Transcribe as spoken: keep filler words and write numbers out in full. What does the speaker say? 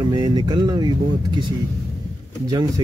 में निकलना भी बहुत किसी जंग से।